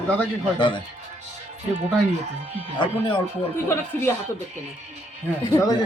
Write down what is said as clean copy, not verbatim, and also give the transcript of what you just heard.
দাদাকে খাওয়াই। দাদা। কে গোটাই নিয়ে যেতেছে কি করবে? অল্প নে, অল্প অল্প। তুই কোনো ছিড়িয়ে হাতত দেখতে না। হ্যাঁ, দাদাকে।